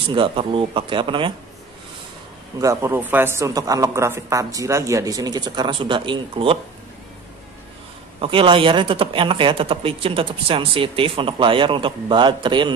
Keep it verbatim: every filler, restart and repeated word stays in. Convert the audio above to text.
Nggak perlu pakai apa namanya? Nggak perlu flash untuk unlock grafik P U B G lagi ya di sini kita karena sudah include. Oke, layarnya tetap enak ya, tetap licin, tetap sensitif untuk layar, untuk baterai.